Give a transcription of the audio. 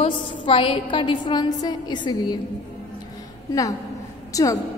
5 का डिफरेंस है इसलिए ना। जब।